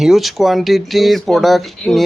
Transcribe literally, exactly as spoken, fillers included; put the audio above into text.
Huge কোয়ান্টিটির product নিয়ে।